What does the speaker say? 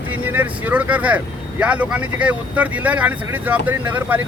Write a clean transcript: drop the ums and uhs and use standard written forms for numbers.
Engineer Shirodkar साहेब या लोकांनी जे काही उत्तर दिलं आणि सगळी जबाबदारी नगरपालिका.